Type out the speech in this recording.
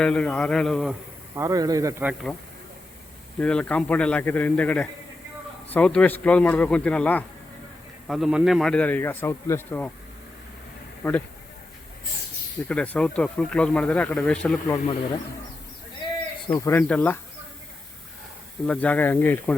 7, 6 7 6 7 ಇದೆ ಟ್ರ್ಯಾಕ್ಟ್ರು. ಇದೆಲ್ಲ ಕಾಂಪೌಂಡೆಲ್ಲ ಹಾಕಿದ್ದಾರೆ ಹಿಂದೆಗಡೆ. South West close ಮಾಡಬೇಕು ಅಂತೀನಲ್ಲ, ಅದು ಮೊನ್ನೆ ಮಾಡಿದ್ದಾರೆ. ಈಗ ಸೌತ್ ವೆಸ್ಟು ನೋಡಿ, ಈ ಕಡೆ south full close ಮಾಡಿದ್ದಾರೆ, ಆ ಕಡೆ ವೆಸ್ಟಲ್ಲೂ ಕ್ಲೋಸ್ ಮಾಡಿದ್ದಾರೆ. ಸೊ ಫ್ರಂಟ್ ಎಲ್ಲ ಎಲ್ಲ ಜಾಗ ಹಂಗೆ ಇಟ್ಕೊಂಡು.